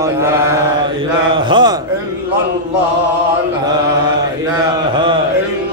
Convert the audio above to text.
لا إله إلا الله، لا إله.